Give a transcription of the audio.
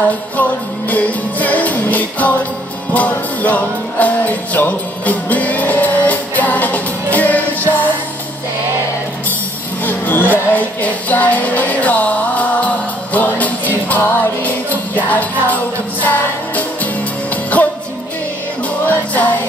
คนหนึ่งถึงอีกคนพ้นลงเอ่ยจบก็เหมือนกันคือฉัน เจ็บ เลยเก็บใจไว้รอ คนที่พอดีทุกอย่างเข้ากับฉัน คนที่มีหัวใจ